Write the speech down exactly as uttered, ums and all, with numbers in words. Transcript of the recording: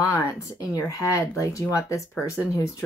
Want in your head? Like, do you want this person who's